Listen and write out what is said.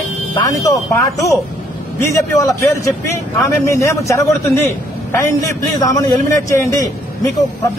దానితో పాటు బీజేపీ వాళ్ళ పేరు చెప్పి ఆమె మీ నేమ్ చెడగొడుతుంది, కైండ్లీ ప్లీజ్ ఆమెను ఎలిమినేట్ చేయండి, మీకు.